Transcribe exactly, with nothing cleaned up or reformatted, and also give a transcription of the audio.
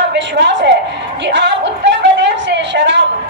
विश्वास है कि आप उत्तर प्रदेश से शराब।